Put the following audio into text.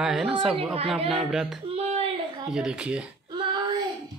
है ना सब अपना अपना व्रत। ये देखिए।